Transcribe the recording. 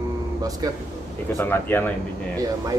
basket gitu. Ikutan latihan lah intinya ya. Iya, main.